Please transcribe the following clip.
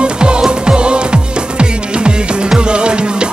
Tenine gül olayım.